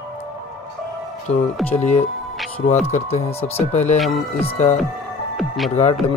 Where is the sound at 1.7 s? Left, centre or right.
Left.